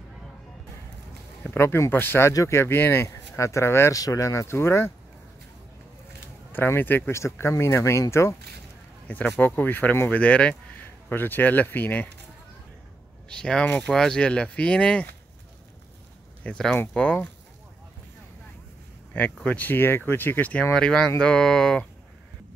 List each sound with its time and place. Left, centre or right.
1.5 s speech: left
3.9 s speech: left
6.5 s speech: left
9.0 s speech: left
13.3 s speech: centre
16.4 s speech: centre
19.4 s speech: centre
20.7 s speech: centre